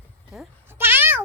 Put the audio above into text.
ฮะ